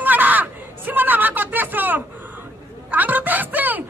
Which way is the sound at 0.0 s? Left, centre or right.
Right.